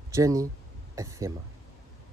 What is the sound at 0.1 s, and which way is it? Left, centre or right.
Speech, centre.